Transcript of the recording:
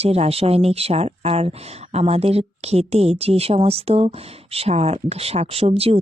রাসায়নিক সার। আর আমাদের খেতে যে সমস্ত সার শাকসবজি।